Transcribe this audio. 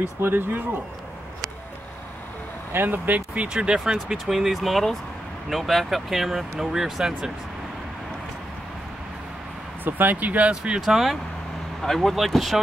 Split as usual. And the big feature difference between these models, no backup camera, no rear sensors. So thank you guys for your time. I would like to show